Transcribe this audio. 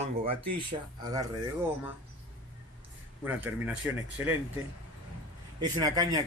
Mango gatilla, agarre de goma, una terminación excelente. Es una caña.